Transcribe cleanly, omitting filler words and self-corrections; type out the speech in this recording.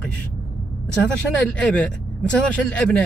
ما تهضرش أنا على الاباء، ما تهضرش على الأبناء.